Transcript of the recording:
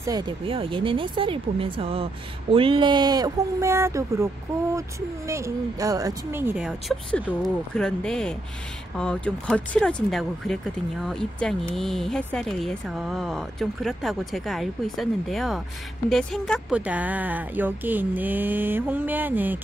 있어야 되고요. 얘는 햇살을 보면서 원래 홍매화도 그렇고 춘맹이래요. 춥수도 그런데 좀 거칠어진다고 그랬거든요. 입장이 햇살에 의해서 좀 그렇다고 제가 알고 있었는데요. 근데 생각보다 여기에 있는 홍매화는